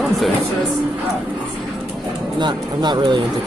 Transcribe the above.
Something. I'm not really into.